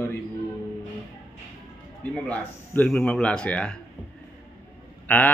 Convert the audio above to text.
2015. 2015 ya.